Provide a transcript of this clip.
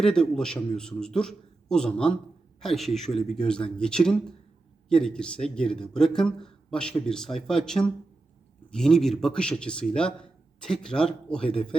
De ulaşamıyorsunuzdur. O zaman her şeyi şöyle bir gözden geçirin. Gerekirse geride bırakın. Başka bir sayfa açın. Yeni bir bakış açısıyla tekrar o hedefe.